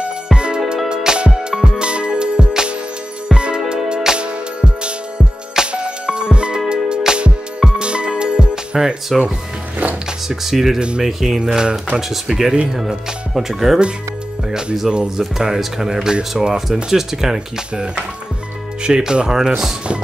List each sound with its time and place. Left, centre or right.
0.0 s music: right
10.2 s speech: centre
14.9 s speech: right
15.3 s speech: centre
18.9 s speech: right